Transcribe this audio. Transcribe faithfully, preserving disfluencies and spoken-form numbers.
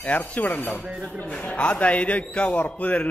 ഇറച്ചി ഇവിടെ ഉണ്ടാവും. ആ ധൈര്യം ഇക്ക ഉറപ്പ് തരുന്നു.